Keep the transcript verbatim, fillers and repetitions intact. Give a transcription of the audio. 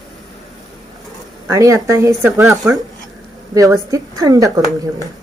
आणि आता हे सगळं आपण व्यवस्थित थंड करून घेऊया.